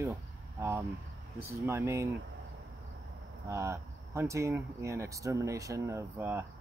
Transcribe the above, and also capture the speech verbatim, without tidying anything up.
Um, this is my main uh, hunting and extermination of uh,